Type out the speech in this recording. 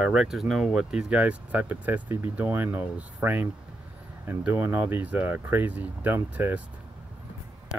Directors know what these guys type of tests they be doing, those framed and doing all these crazy dumb tests.